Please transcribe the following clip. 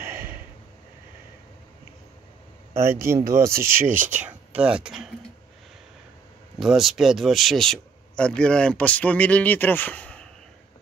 1,26. Так. 25, 26. Отбираем по 100 миллилитров.